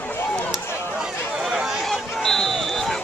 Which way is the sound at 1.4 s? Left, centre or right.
Centre.